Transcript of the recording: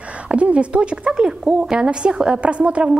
Один листочек так легко. На всех просмотров.